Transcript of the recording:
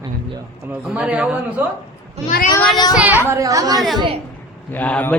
જો અમારે આવવાનું છો. અમારે આવવાનું છે. અમારે આવવાનું છે. આ.